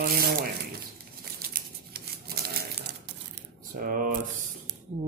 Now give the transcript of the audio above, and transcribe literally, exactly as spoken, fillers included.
Don't need no whammies. Alright. So,